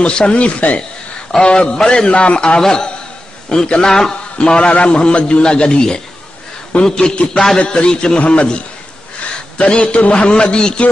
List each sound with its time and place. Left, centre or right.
0.0 s a man's voice: left
4.6 s a man's voice: left